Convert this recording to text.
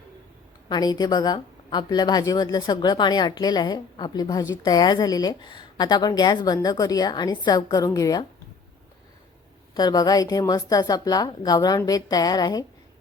आणि इथे बघा, आपल्या भाजीमधलं सगळं पाणी आटलेलं आहे. आपली भाजी तयार झालेली आहे. आता आपण गॅस बंद करूया आणि सर्व करून घेऊया. तर बघा, इथे मस्त असा आपला गावरान बेत तयार आहे.